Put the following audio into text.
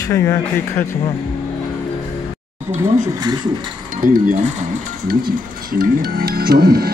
1000元可以开走了。不光是别墅，还有洋房、湖景、庭院、庄园。